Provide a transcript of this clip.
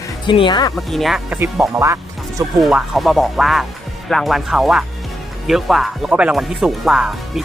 ทีเนี้ยเมื่อกี้เนี้ยกระซิบบอกมาว่าสีชมพูอ่ะเขามาบอกว่ารางวัลเขาอ่ะ เยอะกว่า แล้วก็เป็นรางวัลที่สูงกว่ามี